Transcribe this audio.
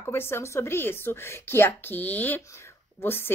Conversamos sobre isso, que aqui você.